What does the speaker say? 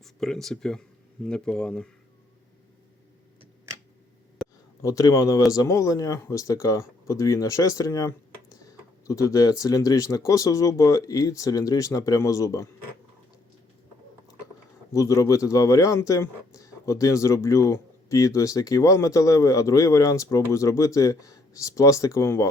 В принципі, непогано. Отримав нове замовлення, ось така подвійна шестерня. Тут іде циліндрична косозуба і циліндрична прямозуба. Буду робити два варіанти. Один зроблю під ось такий вал металевий, а другий варіант спробую зробити з пластиковим валом.